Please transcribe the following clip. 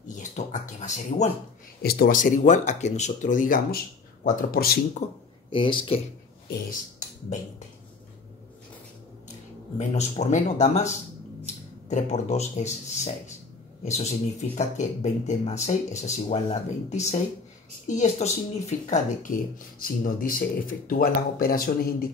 ¿Y esto a qué va a ser igual? Esto va a ser igual a que nosotros digamos 4 por 5 es ¿qué? Es 20. Menos por menos da más. 3 por 2 es 6. Eso significa que 20 más 6, eso es igual a 26. Y esto significa de que si nos dice efectúa las operaciones indicadas,